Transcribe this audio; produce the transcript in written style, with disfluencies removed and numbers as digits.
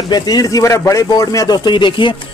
बेहतरीन रिसीवर है, बड़े बोर्ड में है दोस्तों। ये देखिए।